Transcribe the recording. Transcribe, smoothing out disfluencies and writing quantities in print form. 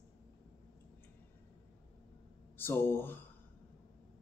So.